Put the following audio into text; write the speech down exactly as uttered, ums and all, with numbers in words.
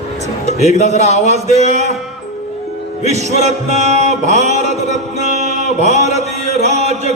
एकदा जरा आवाज द्या. विश्वरत्न, भारतरत्न, भारतीय राज्य.